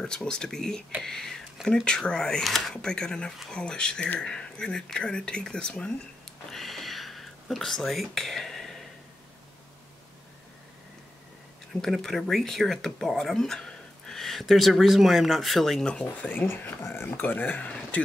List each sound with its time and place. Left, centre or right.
0.0 s speech: centre
1.7 s speech: centre
6.5 s a sound: centre
11.8 s speech: centre
15.8 s speech: left
16.3 s speech: left
17.2 s speech: left